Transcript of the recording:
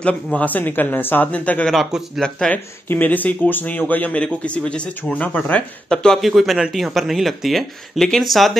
मतलब वहां से निकलना है। 7 दिन तक अगर आपको लगता है कि मेरे से कोर्स नहीं होगा या मेरे को किसी वजह से छोड़ना पड़ रहा है, तब तो आपकी कोई पेनल्टी यहाँ पर नहीं लगती है। लेकिन 7 दिन